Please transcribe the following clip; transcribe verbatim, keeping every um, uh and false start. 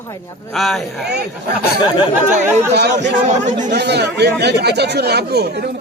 হয়নি আপনারা। আচ্ছা শুনুন আপু।